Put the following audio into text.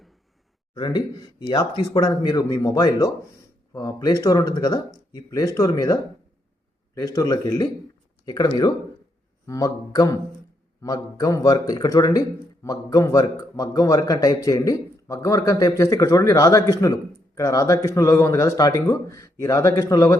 చూడండి, ఈ యాప్ తీసుకోవడానికి మీరు మీ మొబైల్లో ప్లే స్టోర్ ఉంటుంది కదా, ఈ ప్లే స్టోర్లోకి వెళ్ళి ఇక్కడ మీరు మగ్గం వర్క్, ఇక్కడ చూడండి మగ్గం వర్క్ అని టైప్ చేయండి. మగ్గం వర్క్ అని టైప్ చేస్తే ఇక్కడ చూడండి రాధాకృష్ణులు, ఇక్కడ రాధాకృష్ణుల లోగో ఉంది కదా స్టార్టింగ్. ఈ రాధాకృష్ణ లోగో.